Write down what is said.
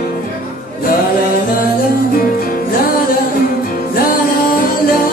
La la la la la la la.